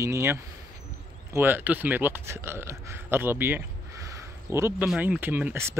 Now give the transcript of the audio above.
وتثمر وقت الربيع. وربما يمكن من أسباب.